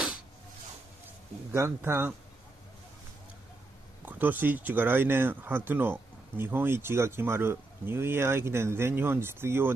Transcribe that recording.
元旦、今年一が来年初の日本一が決まるニューイヤー駅伝全日本実業。